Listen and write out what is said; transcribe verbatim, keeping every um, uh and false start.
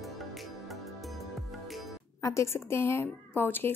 आप देख सकते हैं पाउच के।